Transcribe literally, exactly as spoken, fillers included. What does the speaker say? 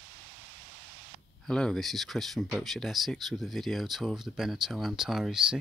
Hello, this is Chris from Boatshed Essex with a video tour of the Beneteau Antares six.